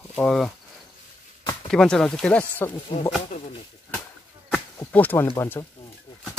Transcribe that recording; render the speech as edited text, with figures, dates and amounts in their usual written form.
के भन्छ हजुर त्यसलाई? पोस्ट भन्नु भन्छ।